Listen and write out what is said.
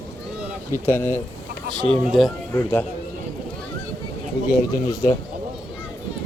Bir tane şeyim de burada. Bu gördüğünüzde.